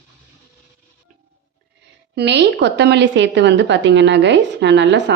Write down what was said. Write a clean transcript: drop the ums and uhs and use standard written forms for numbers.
நெய் கொத்தமல்லி சேர்த்து வந்து பார்த்திங்கன்னா கைஸ் நான் நல்லா